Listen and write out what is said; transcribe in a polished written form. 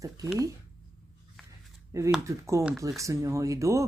Такий. Він тут комплекс у нього і добрий.